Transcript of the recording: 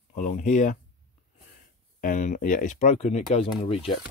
along here, and yeah, it's broken. It goes on the reject